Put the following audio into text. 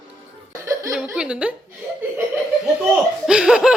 그냥 웃고 있는데? 또!